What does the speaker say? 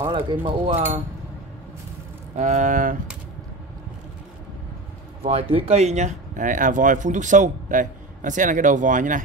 Đó là cái mẫu vòi tưới cây nhá. Đấy, vòi phun thuốc sâu. Đây, nó sẽ là cái đầu vòi như này.